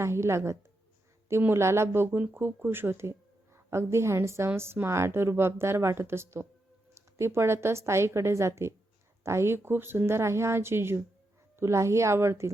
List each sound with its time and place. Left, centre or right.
0.0 s speech: right